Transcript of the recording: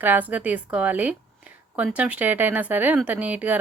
క్రాస్గా తీసుకోవాలి. కొంచెం స్ట్రేట్ అయినా సరే అంత నీట్గా.